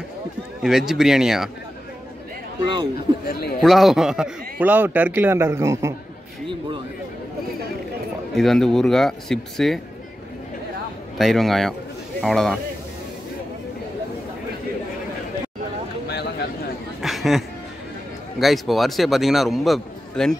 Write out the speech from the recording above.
இது வெஜ் பிரியாணியா? புலாவ். புலாவ் டர்க்கியில் தான்டா இருக்கும். இது வந்து ஊறுகாய், சிப்ஸு, தயிர் வெங்காயம், அவ்வளோதான். கைஸ் இப்போ வரிசையை பார்த்தீங்கன்னா ரொம்ப லென்த்.